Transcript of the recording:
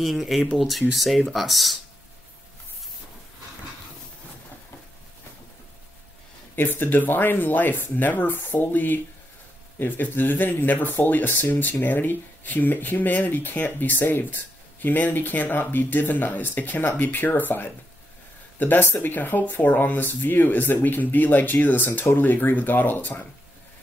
Able to save us. If the divine life never fully, if the divinity never fully assumes humanity, humanity can't be saved. Humanity cannot be divinized. It cannot be purified. The best that we can hope for on this view is that we can be like Jesus and totally agree with God all the time.